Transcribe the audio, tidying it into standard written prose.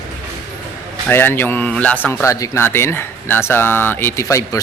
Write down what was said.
Ayan yung lasang project natin, nasa 85%.